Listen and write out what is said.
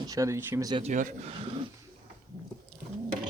İçeride dişimiz yatıyor.